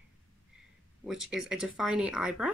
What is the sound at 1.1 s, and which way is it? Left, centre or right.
Speech, centre.